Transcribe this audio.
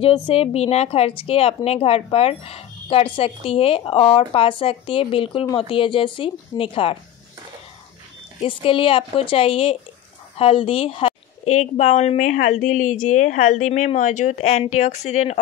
जो से बिना खर्च के अपने घर पर कर सकती है और पा सकती है बिल्कुल मोतिया जैसी निखार। इसके लिए आपको चाहिए हल्दी। एक बाउल में हल्दी लीजिए। हल्दी में मौजूद एंटीऑक्सीडेंट।